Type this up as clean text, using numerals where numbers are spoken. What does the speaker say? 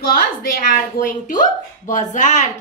Because they are going to bazaar.